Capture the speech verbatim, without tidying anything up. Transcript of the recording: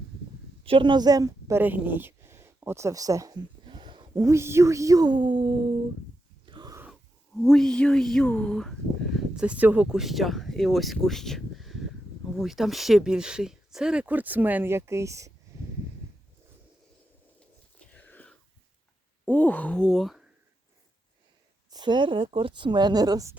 Чорнозем, перегній. Оце все. Ой-ой-ой. Ой-ой-ой. Це з цього куща. І ось кущ. Ой, там ще більший. Це рекордсмен якийсь. Ого! Це рекордсмени ростуть.